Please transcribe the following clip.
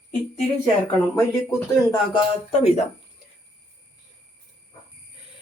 ഇത്തിരി ചേർക്കണം, മല്ലിക്കുത്ത് ഉണ്ടാകാത്ത വിധം.